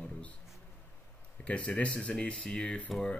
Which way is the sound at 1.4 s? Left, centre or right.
Left.